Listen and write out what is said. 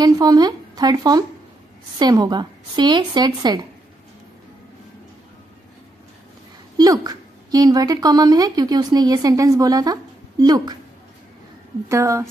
Form है, third form same होगा, से, said, said. Look, ये इन्वर्टेड कॉमा में है क्योंकि उसने ये सेंटेंस बोला था। Look, the